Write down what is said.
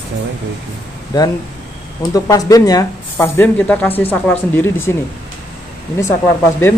Dan untuk pasbemnya, pasbem kita kasih saklar sendiri di sini. Ini saklar pasbem,